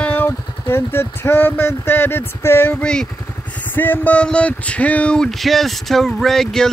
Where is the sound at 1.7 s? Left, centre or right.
Left.